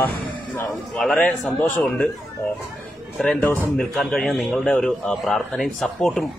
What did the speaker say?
വളരെ സന്തോഷമുണ്ട്. ഇത്രയും ദിവസം നിൽക്കാൻ കഴിഞ്ഞ നിങ്ങളുടെ ഒരു പ്രാർത്ഥനയും സപ്പോർട്ടും.